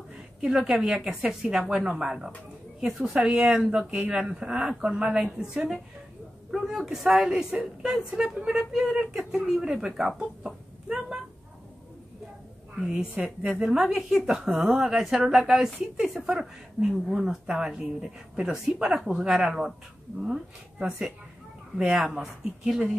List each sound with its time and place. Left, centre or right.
0.4 s a woman's voice: centre
12.8 s a woman's voice: centre
13.7 s a woman's voice: centre
22.1 s a woman's voice: centre